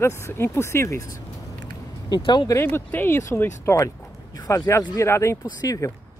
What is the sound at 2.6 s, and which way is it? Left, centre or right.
Speech, left.